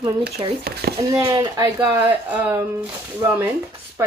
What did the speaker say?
Mainly cherries. And then I got ramen,